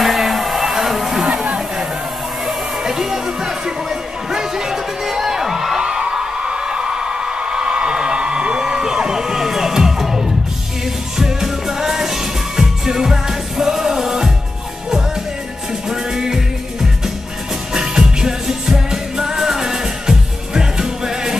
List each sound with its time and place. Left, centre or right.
0.0 s a sound: centre
2.4 s music: centre
5.8 s a sound: right; by 10.3 s centre
11.1 s music: centre
15.9 s music: centre
17.7 s music: centre